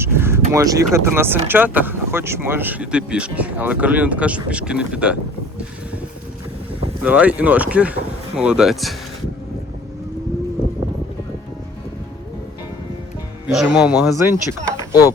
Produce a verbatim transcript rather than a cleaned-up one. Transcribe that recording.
Можеш їхати на санчатах, а хочеш, можеш йти пішки. Але Кароліна така, що пішки не піде. Давай і ножки. Молодець. Біжимо в магазинчик. О,